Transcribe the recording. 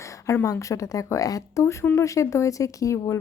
আর মাংসটা দেখো এত সুন্দর সেদ্ধ হয়েছে, কি বলবো।